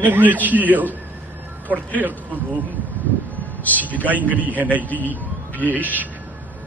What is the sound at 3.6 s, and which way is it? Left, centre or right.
Speech, left.